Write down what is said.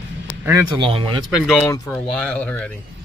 And it's a long one. It's been going for a while already.